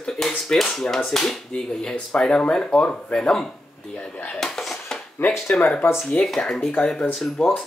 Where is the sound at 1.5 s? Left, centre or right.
Centre.